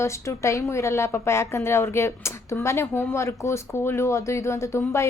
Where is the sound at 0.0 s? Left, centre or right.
Left.